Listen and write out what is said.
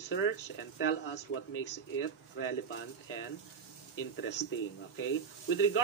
Research and tell us what makes it relevant and interesting. Okay? With regard